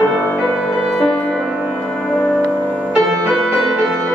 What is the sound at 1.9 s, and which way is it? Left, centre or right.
Music, centre.